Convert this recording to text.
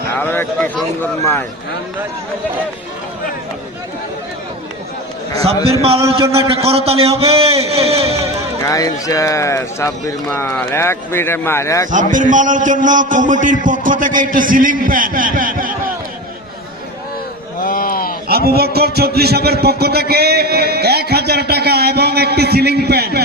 আরো একটি সুন্দর মাই। সাব্বির মালের জন্য একটা করতালি হবে। টাইম শেষ। সাব্বির মাল 1 মিনিটের মার, এক সাব্বির মালের জন্য কমিটির পক্ষ থেকে একটি সিলিং ফ্যান। আবু বকর চৌধুরী সাহেবের পক্ষ থেকে 1000 টাকা এবং একটি সিলিং ফ্যান।